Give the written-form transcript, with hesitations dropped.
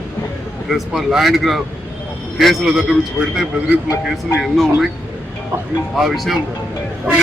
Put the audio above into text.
Land కేసుల దగ్గర నుంచి పెడితే బెదిరింపుల కేసులు ఎన్నో ఉన్నాయి. ఆ విషయం.